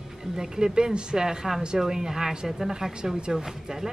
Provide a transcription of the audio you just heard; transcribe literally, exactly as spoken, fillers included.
De clip-ins uh, gaan we zo in je haar zetten en daar ga ik zoiets over vertellen.